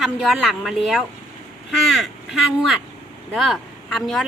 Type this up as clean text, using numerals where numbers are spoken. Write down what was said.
ำย้อนหลังมาแล้ว ห้างวดเด้อทำย้อน